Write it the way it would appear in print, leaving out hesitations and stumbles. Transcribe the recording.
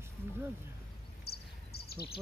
Güzel ya.